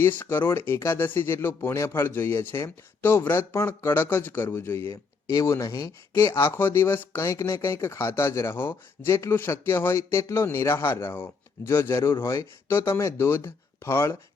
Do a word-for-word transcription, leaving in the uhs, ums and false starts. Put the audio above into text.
વીસ કરોડ એકાદશી જેટલું પુણ્યફળ જોઈએ છે તો વ્રત પણ કડક જ કરવું જોઈએ. એવું નહીં કે આખો દિવસ કંઈક ને કંઈક ખાતા જ રહો. જેટલું શક્ય હોય તેટલો નિરાહાર રહો. જો જરૂર હોય તો તમે દૂધ, ફળ.